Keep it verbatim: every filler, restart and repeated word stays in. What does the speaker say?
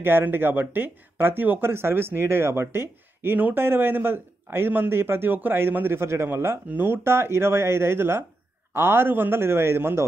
Guarantee కాబట్టి ప్రతి ఒక్కరికి సర్వీస్ నీడే కాబట్టి ఈ నూట ఇరవై ఐదు ఐదు మంది ప్రతి ఒక్కరు ఐదు మంది రిఫర్ చేయడం వల్ల నూట ఇరవై ఐదు ఐదుల ఆరు వందల ఇరవై ఐదు మంది అవుతారు.